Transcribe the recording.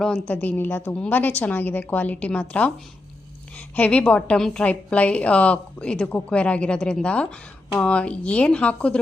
ಅಂಥದ್ದೇನಿಲ್ಲ, ತುಂಬಾ ಚೆನ್ನಾಗಿದೆ ಕ್ವಾಲಿಟಿ ಮಾತ್ರ. Heavy bottom triply ಇದು ಕುಕ್ವೇರ್ ಆಗಿರೋದ್ರಿಂದ ಏನು ಹಾಕಿದ್ರು.